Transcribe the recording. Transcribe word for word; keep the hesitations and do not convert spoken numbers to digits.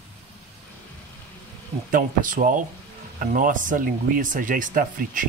Então, pessoal, a nossa linguiça já está fritinha.